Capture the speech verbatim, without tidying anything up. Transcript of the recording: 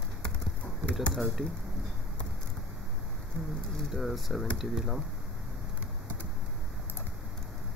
এটা থার্টি, এটা সেভেন্টি দিলাম।